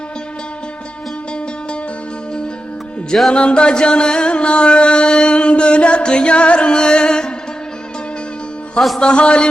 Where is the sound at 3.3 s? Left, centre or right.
Left.